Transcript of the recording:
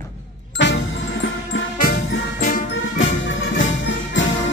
(no speech)